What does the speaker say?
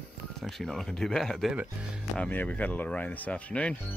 It's actually not looking too bad out there, but yeah, we've had a lot of rain this afternoon.